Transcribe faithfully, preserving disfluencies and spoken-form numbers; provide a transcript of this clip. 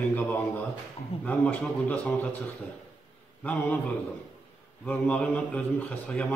Qabağında mənim maşınıma Qunda Samata çıxdı. Mən onu vurdum. Vurmağı ilə özümü xəstə yaman.